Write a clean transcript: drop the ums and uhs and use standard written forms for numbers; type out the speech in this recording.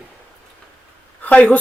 Хай.